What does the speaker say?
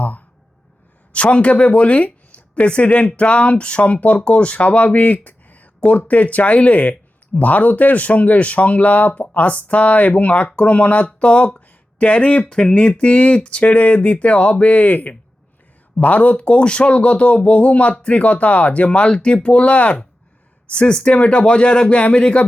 সংক্ষেপে বলি, president Trump সম্পর্ক স্বাভাবিক করতে চাইলে ভারতের সঙ্গে সংলাপ, আস্থা এবং আক্রমণাত্মক ট্যারিফ নীতি ছেড়ে দিতে হবে। ভারত কৌশলগত বহুমাত্রিকতা, যে মাল্টিপোলার সিস্টেম, এটা বজায় রাখবে। আমেরিকা।